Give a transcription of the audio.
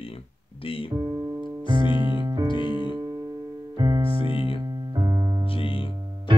D, C, D, C, G.